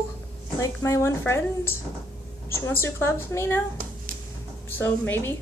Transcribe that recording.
Like my one friend, she wants to do collabs with me now. So maybe.